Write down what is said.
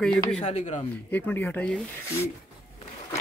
ये भी शालिग्राम। एक मिनट ये हटाइएगा।